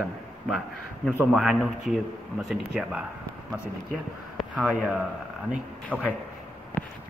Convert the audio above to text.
បាទខ្ញុំសូមបង្ហាញនោះជាម៉ាស៊ីនត្រជាក់បាទម៉ាស៊ីនត្រជាក់ហើយអានេះ OK។